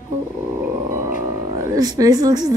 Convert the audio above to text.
Oh, this face looks